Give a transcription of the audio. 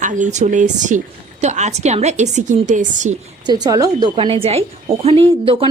আগেই চলে এসেছি। তো আজকে আমরা এসি কিনতে এসেছি। তো চলো দোকানে যাই। ওখানে দোকানে।